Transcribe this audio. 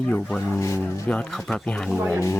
อยู่บน ยอดเขาพระวิหารเหมือน